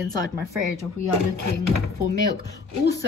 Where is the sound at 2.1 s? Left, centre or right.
Left.